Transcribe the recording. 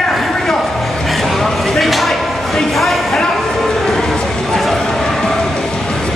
Here we go. Stay tight. Stay tight. Head up.